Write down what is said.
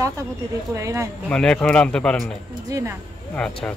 মানে এখনো রাঁধতে পারেন নাই? জি না। আচ্ছা।